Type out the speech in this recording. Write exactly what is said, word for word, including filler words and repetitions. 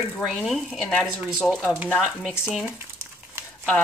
Grainy, and that is a result of not mixing.